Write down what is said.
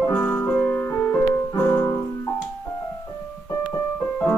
(no speech)